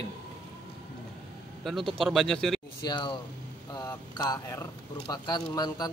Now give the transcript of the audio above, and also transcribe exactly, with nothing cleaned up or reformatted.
Dan untuk korbannya sendiri, Inisial eh, K R merupakan mantan.